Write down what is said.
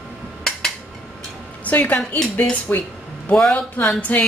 So you can eat this with boiled plantain.